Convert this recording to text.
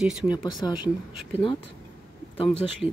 Здесь у меня посажен шпинат. Там взошли.